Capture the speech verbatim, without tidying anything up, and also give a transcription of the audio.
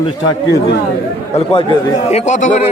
চল্লিশ টাকা কেজি, তাহলে কয় কেজি? এ কত করে?